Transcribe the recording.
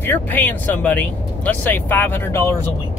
If you're paying somebody, let's say $500 a week.